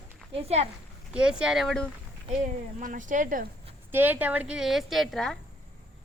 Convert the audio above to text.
కేసీఆర్. కేసీఆర్ ఎవడు? ఏ మన state. State ఎవడికి? ఏ స్టేట్ రా?